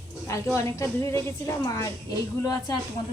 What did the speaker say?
কালকে অনেকটা ধুয়ে রেখেছিলাম, আর এইগুলো আছে। আর তোমাদের।